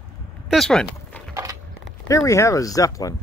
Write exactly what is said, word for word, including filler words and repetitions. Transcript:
This one. Here we have a Zeppelin.